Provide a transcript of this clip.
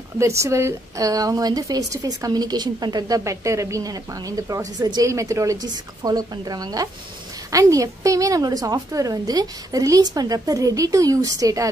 Virtual, அவங்க வந்து face to face communication பண்ணுறது தான் பெட்டர் அப்படின்னு நினைப்பாங்க இந்த process agile methodologies follow பண்ணுறவங்க. அண்ட் எப்பயுமே நம்மளோட சாஃப்ட்வேர் வந்து ரிலீஸ் பண்ணுறப்ப ready to use ஸ்டேட்டாக.